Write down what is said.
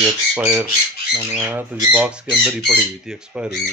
Expire मैंने आया तो ये बॉक्स के अंदर ही पड़ी हुई थी, एक्सपायर हुई।